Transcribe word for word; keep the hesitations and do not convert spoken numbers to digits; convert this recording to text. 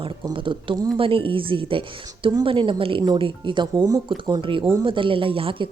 ಮಾಡ್ಕೊಬೋದು. ತುಂಬಾ ಈಸಿ ಇದೆ. ತುಂಬಾ ನಮ್ಮಲ್ಲಿ ನೋಡಿ, ಈಗ ಹೋಮಕ್ಕೆ ಕುತ್ಕೊಂಡ್ರಿ, ಹೋಮದಲ್ಲೆಲ್ಲ ಯಾಕೆ.